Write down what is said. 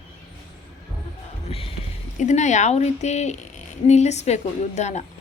ಇದನ್ನು ಯಾವ ರೀತಿ ನಿಲ್ಲಿಸಬೇಕು ಯುದ್ಧನ?